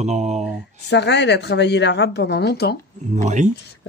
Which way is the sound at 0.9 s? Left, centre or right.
Left.